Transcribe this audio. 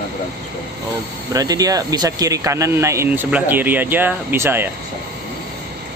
Oh, berarti dia bisa kiri kanan, naikin sebelah kiri aja bisa ya? Bisa.